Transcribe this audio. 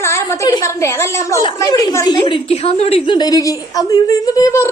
ആരെ മൊത്തം പറഞ്ഞേ? അതല്ല നമ്മൾ ഇവിടെ ഇരിക്ക്, ഇവിടെ ഇരിക്ക്. അന്ന് ഇവിടെ ഇരുന്നുണ്ടായിരിക്കും, അന്ന് ഇവിടെ ഇരുന്നുണ്ടേ.